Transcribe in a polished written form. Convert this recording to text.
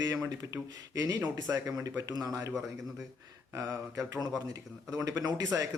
ചെയ്യാൻ വേണ്ടി പറ്റൂ? ഇനി നോട്ടീസ് അയക്കാൻ വേണ്ടി പറ്റും എന്നാണ് ആര് പറഞ്ഞിരിക്കുന്നത്? കെൽട്രോൺ പറഞ്ഞിരിക്കുന്നത്. അതുകൊണ്ട് ഇപ്പോൾ നോട്ടീസ്.